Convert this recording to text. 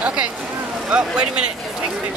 Okay. Oh, wait a minute. He'll take a picture.